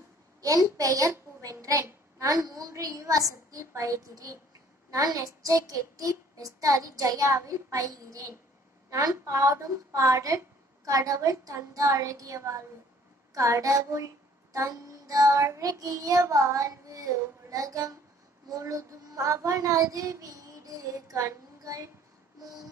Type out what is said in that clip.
என் பெயர் புவென்றன். நான் 3 யுவசத்தில் பயில்கிறேன். நான் SJKT Bestari ஜெயாவில் பயில்கிறேன். நான் பாடும் பாடல் கடவுள் தந்த அழகிய வாழ்வு. கடவுள் தந்த அழகிய வாழ்வு, உலகம் முழுதும் அவனது வீடு. கண்கள்.